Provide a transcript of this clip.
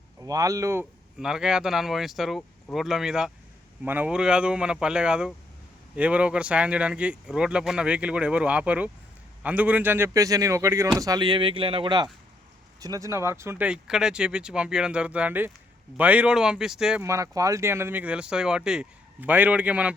వాళ్ళు నరకయాతన అనుభవిస్తారు రోడ్ల మీద. మన ఊరు కాదు, మన పల్లె కాదు, ఎవరో ఒకరు సాయం చేయడానికి రోడ్ల పొన్న వెహికల్ కూడా ఎవరు ఆపరు. అందు గురించి అని చెప్పేసి నేను ఒకటికి రెండు సార్లు ఏ వెహికల్ అయినా కూడా చిన్న చిన్న వర్క్స్ ఉంటే ఇక్కడే చేపించి పంపించడం జరుగుతుందండి. బై రోడ్ పంపిస్తే మన క్వాలిటీ అనేది మీకు తెలుస్తుంది కాబట్టి బై రోడ్కి మనం.